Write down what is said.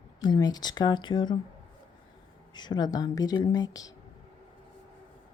İlmek çıkartıyorum. Şuradan bir ilmek.